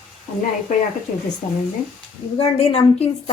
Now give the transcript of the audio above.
అన్నీ అయిపోయాక చూపిస్తానండి. ఇదిగోండి నమ్కీన్స్.